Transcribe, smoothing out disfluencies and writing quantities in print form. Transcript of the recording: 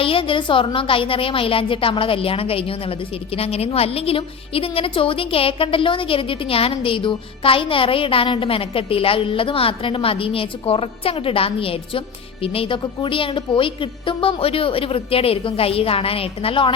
കയ്യിലെന്തെങ്കിലും സ്വർണ്ണം കൈ നിറയെ മൈലാഞ്ചിട്ട് നമ്മളെ കല്യാണം കഴിഞ്ഞു എന്നുള്ളത്. ശരിക്കും അങ്ങനെയൊന്നും അല്ലെങ്കിലും ഇതിങ്ങനെ ചോദ്യം കേൾക്കണ്ടല്ലോ എന്ന് കരുതിയിട്ട് ഞാൻ എന്ത് ചെയ്തു, കൈ നിറയെ ഇടാനായിട്ട് മെനക്കെട്ടില്ല. ഉള്ളത് മാത്രം മതി എന്ന് വിചാരിച്ചു കുറച്ചങ്ങോട്ട് ഇടാന്ന് വിചാരിച്ചു. പിന്നെ ഇതൊക്കെ കൂടി അങ്ങോട്ട് പോയി കിട്ടുമ്പം ഒരു വൃത്തികേടായിരിക്കും കൈ കാണാനായിട്ട്. നല്ല.